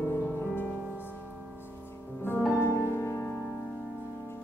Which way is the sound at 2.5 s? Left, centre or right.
Left.